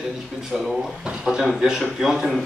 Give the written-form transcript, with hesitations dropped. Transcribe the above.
Denn ich bin verloren. Potem w wierszu 5.